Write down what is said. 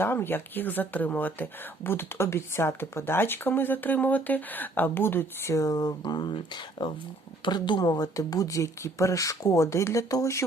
Як їх затримувати. Будуть обіцяти подачками затримувати, будуть придумувати будь-які перешкоди для того, щоб